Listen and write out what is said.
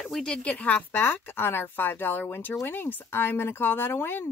We did get half back on our $5 winter winnings. I'm going to call that a win.